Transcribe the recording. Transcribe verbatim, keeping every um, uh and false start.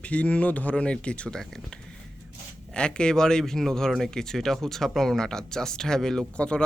ভিন্ন ধরনের কিছু দেখেন, একেবারেই ভিন্ন ধরনের কিছু। এটা হচ্ছে আপনার ওড়নাটা, just have a look কতটা।